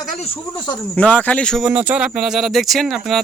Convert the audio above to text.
নোয়াখালী সুবর্ণচর। আপনারা যারা দেখছেন আপনারা।